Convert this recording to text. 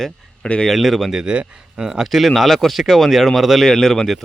ನೋಡಿ, ಈಗ ಎಳ್ನೀರು ಬಂದಿದೆ. ಆ್ಯಕ್ಚುಲಿ 4 ವರ್ಷಕ್ಕೆ ಒಂದು 2 ಮರದಲ್ಲಿ ಎಳ್ನೀರು ಬಂದಿತ್ತು.